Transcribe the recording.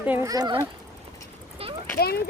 Denize mi? Denize.